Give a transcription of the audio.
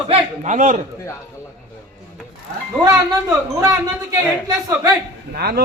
400. 111, 111ಕ್ಕೆ 8 less. 400.